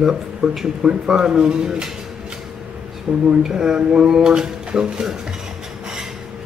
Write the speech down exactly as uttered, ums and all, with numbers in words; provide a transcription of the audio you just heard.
Up for two point five millimeters. So we're going to add one more filter.